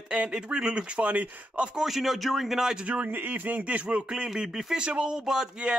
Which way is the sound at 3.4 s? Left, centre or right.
Right.